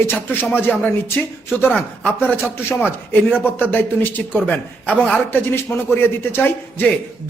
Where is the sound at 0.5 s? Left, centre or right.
Centre.